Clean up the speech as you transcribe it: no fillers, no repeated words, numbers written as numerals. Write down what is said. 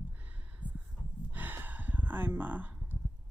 I'm